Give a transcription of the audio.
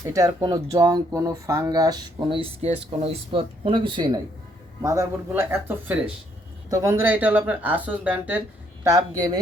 এটার কোনো জং, কোনো ফাঙ্গাস, কোনো স্কেচ, কোনো স্পট, কোনো কিছুই নাই। মাদারবোর্ডগুলো এত ফ্রেশ। তো বন্ধুরা, এটা হলো আপনার আসুস ব্র্যান্ডের টাফ গেমিং।